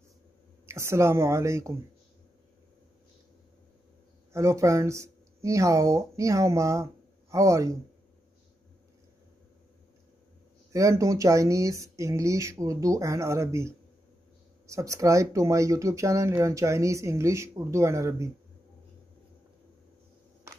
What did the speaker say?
Assalamu alaikum. Hello friends, Ni hao, ni hao ma, how are you? Learn to Chinese, English, Urdu and Arabic. Subscribe to my YouTube channel, learn Chinese, English, Urdu and Arabic.